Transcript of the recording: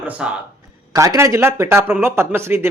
ప్రసాద్. కాకినాడ జిల్లా పిఠాపురంలో పద్మశ్రీ.